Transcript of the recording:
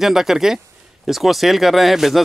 रख करके इसको सेल कर रहे हैं, बिजनेस।